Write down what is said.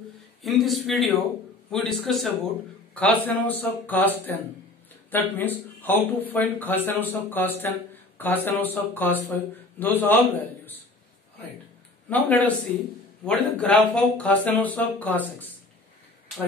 In this video, we discuss about cos inverse of cos 10. That means how to find cos inverse of cos 10, cos inverse of cos 5, those all values. Right. Now let us see what is the graph of cos inverse of cos x. Right.